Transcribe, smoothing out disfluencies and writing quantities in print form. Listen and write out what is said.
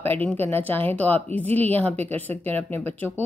Add in करना चाहें तो आप इजीली यहाँ पे कर सकते हैं और अपने बच्चों को।